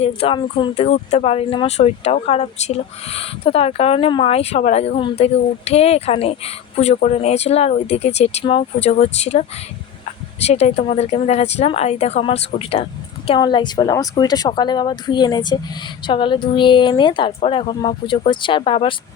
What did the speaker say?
যেহেতু আমি ঘুম থেকে উঠতে পারিনি, আমার শরীরটাও খারাপ ছিল, তো তার কারণে মাই সবার আগে ঘুম থেকে উঠে এখানে পুজো করে নিয়েছিলো। আর ওইদিকে জেঠিমাও পুজো করছিল, সেটাই তোমাদেরকে আমি দেখাচ্ছিলাম। আর এই দেখো আমার স্কুটিটা কেমন লাগছে বলো। আমার স্কুটিটা সকালে বাবা ধুয়ে এনেছে, সকালে ধুয়ে এনে তারপর এখন মা পুজো করছে। আর বাবার।